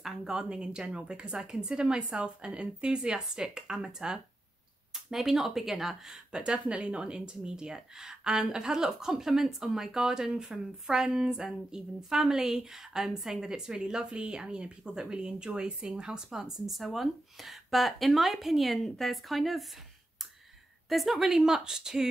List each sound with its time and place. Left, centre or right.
0.0 s a woman's voice: centre
20.9 s speech: centre